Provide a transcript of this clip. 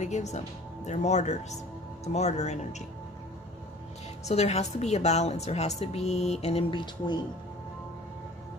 It gives them. They're martyrs, the martyr energy. So there has to be a balance. There has to be an in-between.